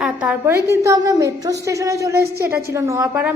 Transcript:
আর তারপরে কিন্তু আমরা মেট্রো স্টেশনে চলে এসেছি। এটা ছিল নোয়াপাড়া।